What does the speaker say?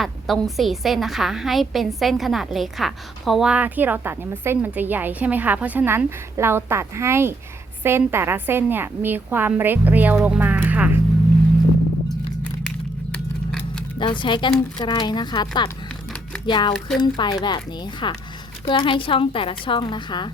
ตรง4เส้นนะคะ ให้เป็นเส้นขนาดเล็กค่ะ เพราะว่าที่เราตัดเนี่ยมันเส้นมันจะใหญ่ใช่ไหมคะ เพราะฉะนั้นเราตัดให้เส้นแต่ละเส้นเนี่ยมีความเล็กเรียวลงมาค่ะ เราใช้กรรไกรนะคะ ตัด ยาวขึ้นไปแบบนี้ค่ะ เพื่อให้ช่องแต่ละช่องนะคะ